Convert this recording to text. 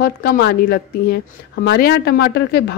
बहुत कम आने लगती हैं। हमारे यहाँ टमाटर के भाव।